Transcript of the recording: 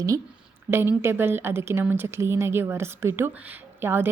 Dining table ಅದಕ್ಕಿಂತ ಮುಂಚೆ ಕ್ಲೀನಾಗಿ ಒರೆಸ್ಬಿಟ್ಟು ಯಾವುದೇ.